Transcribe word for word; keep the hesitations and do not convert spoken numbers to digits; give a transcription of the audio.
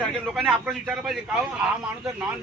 लोकांनी आपण विचारलं पाहिजे का हो, हा माणूस जर नॉन.